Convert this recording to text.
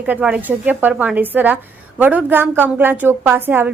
મિલકતવાળી જગ્યા પર પાંડેસરા વડોદ ગામ કમકલા ચોક પાસે આવેલ.